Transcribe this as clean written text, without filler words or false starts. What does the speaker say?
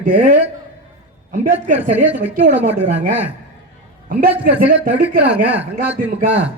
அம்பேத்கர் சிலையை வைக்க விட மாட்டேங்கிறாங்க, அம்பேத்கர் சிலையை தடுக்கிறாங்க அதிமுக.